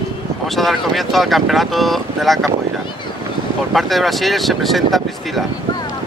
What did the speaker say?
Vamos a dar comienzo al campeonato de la capoeira. Por parte de Brasil se presenta Priscila.